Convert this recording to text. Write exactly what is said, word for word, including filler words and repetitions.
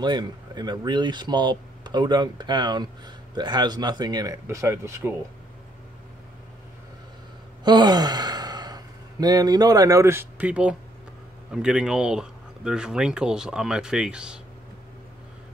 Lynn, in a really small podunk town that has nothing in it besides the school. Man, you know what I noticed, people? I'm getting old. There's wrinkles on my face.